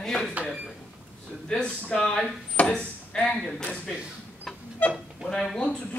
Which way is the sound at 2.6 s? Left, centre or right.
Left.